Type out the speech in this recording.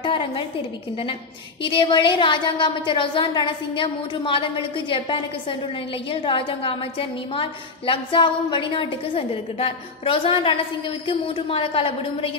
வட்டாரங்கள் தெரிவிக்கின்றன. இதேவேளை ராஜாங்க அமைச்சர் ரொசான் ரணசிங்க 3 மாதங்களுக்கு ஜப்பானுக்கு சென்றுள்ள நிலையில் ராஜாங்க அமைச்சர் நிமால் லக்ஸாவும் வெளிநாட்டுக்கு சென்றிருக்கிறார். ரொசான் ரணசிங்கவிற்கு 3 மாத கால விடுமுறையில்